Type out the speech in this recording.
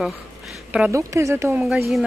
Продукты из этого магазина.